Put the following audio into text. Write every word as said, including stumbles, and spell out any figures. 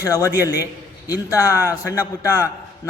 ಅವಧಿಯಲ್ಲಿ ಇಂತಹ ಸಣ್ಣ ಪುಟ್ಟ.